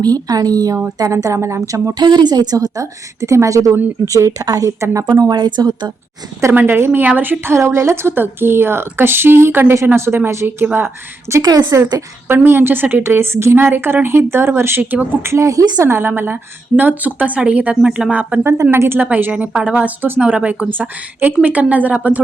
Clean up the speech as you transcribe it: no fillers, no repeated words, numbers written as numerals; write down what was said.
आणि त्यानंतर आम्हाला आमच्या मोठ्या घरी जायचं होतं. तिथे माझे दोन जेठ आहेत, त्यांना पण ओवाळायचं होतं. तर मंडळी, मी यावर्षी ठरवलेलंच होतं की कशीही कंडिशन असू दे माझी किंवा जे काही असेल ते, पण मी यांच्यासाठी ड्रेस घेणार आहे. कारण हे दरवर्षी किंवा कुठल्याही सणाला मला न चुकता साडी घेतात. म्हटलं मग आपण पण त्यांना घेतलं पाहिजे आणि पाडवा असतोच नवरा बायकोंचा. एकमेकांना जर आपण थोडं.